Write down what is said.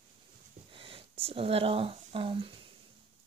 It's a little.